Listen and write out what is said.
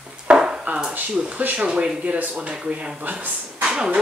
She would push her way to get us on that Greyhound bus. You know,